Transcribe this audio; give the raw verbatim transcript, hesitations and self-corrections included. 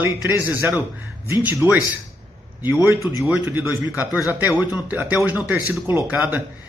Lei treze mil vinte e dois, de oito de oito de dois mil e quatorze, até, oito, até hoje não ter sido colocada.